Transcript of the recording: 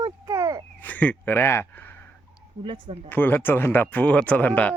రే. పూలు వచ్చదంట, పువ్వు వచ్చదంట.